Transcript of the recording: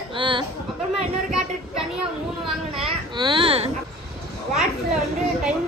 அப்புறமா இன்னொரு கேட்ரிட்ஜ் தனியாக 3 வாங்கினேன். வாட்ச்ல வந்து டைம்.